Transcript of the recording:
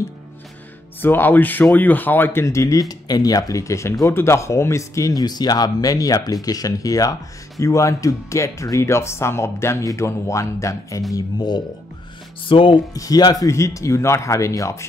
So I will show you how I can delete any application. Go to the home screen. You see I have many applications here. You want to get rid of some of them, you don't want them anymore. So here if you hit, you not have any option.